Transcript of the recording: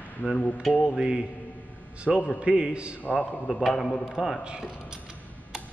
And then we'll pull the silver piece off of the bottom of the punch.